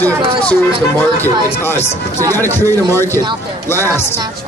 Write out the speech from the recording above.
Serve the market. It's us. So you got to create a market. Last.